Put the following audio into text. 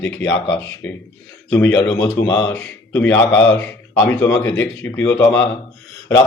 দেখি আকাশকে। তুমি যেন মধুমাস, তুমি আকাশ, আমি তোমাকে দেখছি প্রিয়তমা।